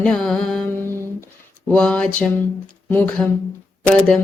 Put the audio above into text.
വാചം മുഖം പദം.